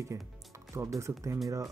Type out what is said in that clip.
ठीक है, तो आप देख सकते हैं मेरा।